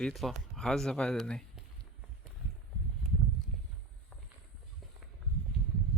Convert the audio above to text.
Світло, газ заведений.